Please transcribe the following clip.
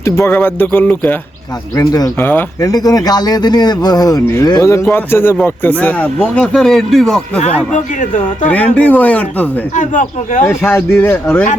তুই বকা বাধ্য করলু কে? রেন্টু। হ্যাঁ। রেন্টু কোনো গালি দিনি বহেনি। ও যে করছে যে বকতেছে। না, বকেছে, রেন্টুই বকতেছে, আবার রেন্টুই বয়ে উঠতেছে। এই সাত দিলে।